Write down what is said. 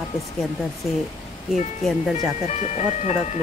आप इसके अंदर से केव के अंदर जाकर के और थोड़ा।